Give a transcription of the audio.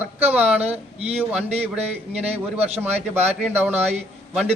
തർക്കമാണ് ഈ വണ്ടി ഇവിടെ ഇങ്ങനെ ഒരു വർഷമായിട്ട് ബാറ്ററിയും ഡൗണായി വണ്ടി.